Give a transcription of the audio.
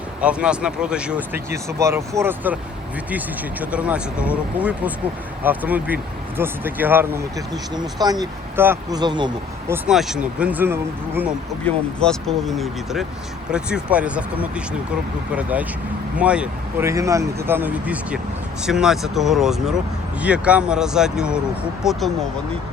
А в нас на продажі ось такий Subaru Forester 2014 року випуску. Автомобіль в досить таки гарному технічному стані та кузовному. Оснащено бензиновим двигуном об'ємом 2,5 літри. Працює в парі з автоматичною коробкою передач. Має оригінальні титанові диски 17 розміру. Є камера заднього руху, потонований.